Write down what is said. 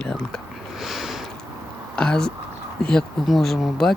Ділянка. А як ми можемо бачити,